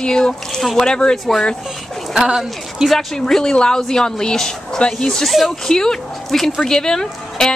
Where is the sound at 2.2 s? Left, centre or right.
Centre.